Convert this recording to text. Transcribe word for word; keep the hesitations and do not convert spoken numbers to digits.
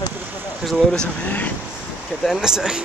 There's a lotus over there. Get that in a sec.